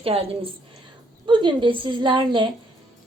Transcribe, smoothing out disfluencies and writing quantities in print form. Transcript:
Geldiniz. Bugün de sizlerle